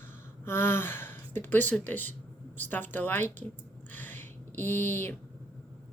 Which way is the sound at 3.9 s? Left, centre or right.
Left.